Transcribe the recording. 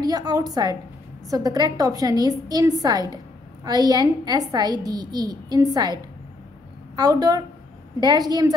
या outside? So the correct option is inside. INSIDE, inside. Outdoor dash games.